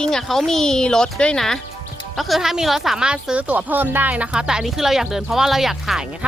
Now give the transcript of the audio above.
ริงอ่ะเขามีรถด้วยนะ ก็คือถ้ามีรถสามารถซื้อตั๋วเพิ่มได้นะคะ แต่อันนี้คือเราอยากเดินเพราะว่าเราอยากถ่ายไง